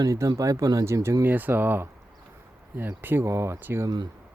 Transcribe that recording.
있던 파이프는 지금 정리해서 피고 지금.